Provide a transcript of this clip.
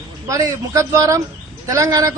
మరి ముఖద్వారం తెలంగాణకు.